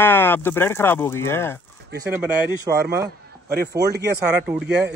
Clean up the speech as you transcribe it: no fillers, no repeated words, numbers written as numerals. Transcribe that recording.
अब तो ब्रेड खराब हो गई है। इसने बनाया जी शवारमा और ये फोल्ड किया, सारा टूट गया है।